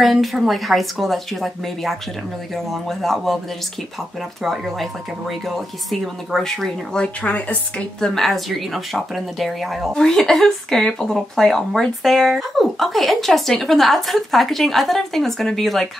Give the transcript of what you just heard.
Friend from like high school that you like maybe actually didn't really get along with that well, but they just keep popping up throughout your life, like everywhere you go, like you see them in the grocery and you're like trying to escape them as you're, you know, shopping in the dairy aisle. Escape, a little play on words there. Oh, okay, interesting. From the outside of the packaging, I thought everything was going to be like